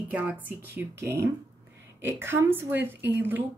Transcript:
Galaxy Cube game. It comes with a little